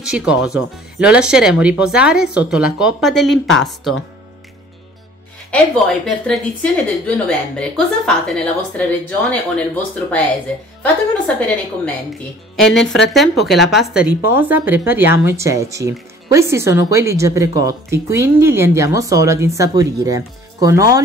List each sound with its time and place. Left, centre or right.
0.0 s a woman's voice: centre
5.5 s a woman's voice: centre